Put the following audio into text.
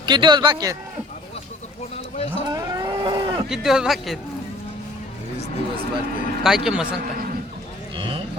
किती दिवस बाकी आहेत? किती दिवस बाकी आहेत? 20 दिवस बाकी आहे. काय किंमत सांगताय?